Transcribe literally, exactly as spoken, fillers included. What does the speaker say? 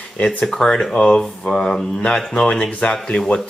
It's a card of um, not knowing exactly what